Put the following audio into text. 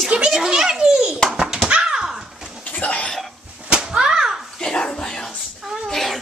Give me the candy! Ah! Ah! Get out of my house. Get out.